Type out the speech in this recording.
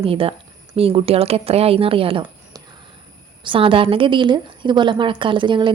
ഇറങ്ങിയതാണ്. മീൻകുട്ടികളൊക്കെ എത്രയായിന്നറിയാലോ. സാധാരണഗതിയിൽ ഇതുപോലെ മഴക്കാലത്ത് ഞങ്ങൾ.